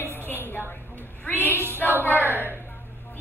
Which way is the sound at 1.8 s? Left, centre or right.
Left.